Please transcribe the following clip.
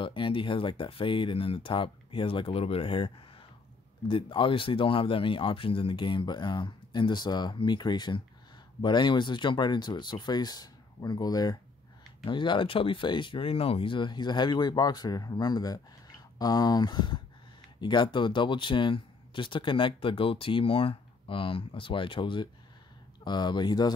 Andy has like that fade, and then the top he has like a little bit of hair. Obviously don't have that many options in the game, but in this Mii creation. But anyways, let's jump right into it. So face, we're gonna go there. You know, he's got a chubby face. You already know he's a heavyweight boxer. Remember that. You got the double chin just to connect the goatee more. That's why I chose it. But he does